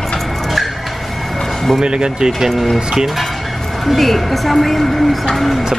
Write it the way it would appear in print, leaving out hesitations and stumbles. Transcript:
Bumili ka ng chicken skin? Hindi, kasama yan dun sa ano. Sa